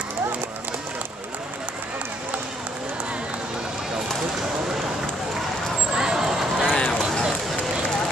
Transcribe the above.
Cá ao.